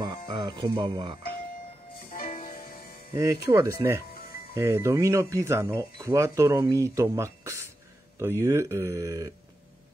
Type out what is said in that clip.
こんばんは。今日はですね、ドミノピザのクワトロミートマックスという、